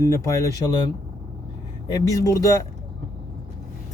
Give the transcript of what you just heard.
Paylaşalım. Biz burada.